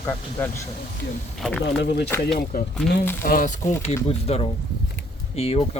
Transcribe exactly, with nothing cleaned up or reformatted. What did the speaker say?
Как дальше? Да, невеличка ямка. Ну, а осколки, будь здоров. И окна.